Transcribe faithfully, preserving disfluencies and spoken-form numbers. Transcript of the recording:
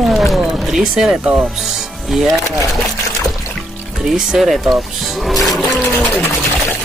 Triceratops. Iya, Triceratops.